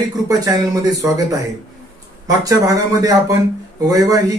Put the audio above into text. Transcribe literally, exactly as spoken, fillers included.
कृपा चॅनलमध्ये स्वागत आहे. मागच्या भागामध्ये आपण वैवाहिक.